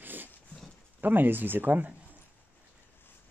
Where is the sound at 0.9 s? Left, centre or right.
Right.